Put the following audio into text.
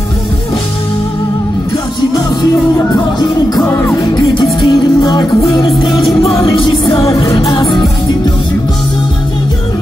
거침없이 울려 퍼지는 chord 그 길은 널 위는 stage 멀리 시선. 아스팔트 도시 벗어나.